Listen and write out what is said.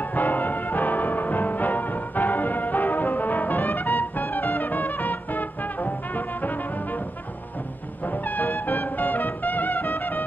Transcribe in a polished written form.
(no speech)